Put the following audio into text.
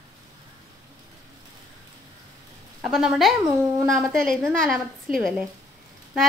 അപ്പോൾ നമ്മുടെ മൂന്നാമത്തെ അല്ലേ, ഇത് നാലാമത്തെ സ്ലീവ് അല്ലേ?